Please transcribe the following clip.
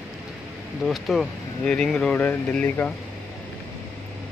दोस्तों ये ring road है दिल्ली का।